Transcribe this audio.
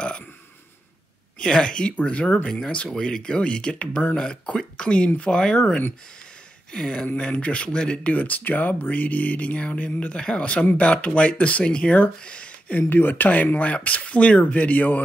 Yeah, heat reserving, that's the way to go. You get to burn a quick, clean fire and then just let it do its job radiating out into the house. I'm about to light this thing here and do a time-lapse FLIR video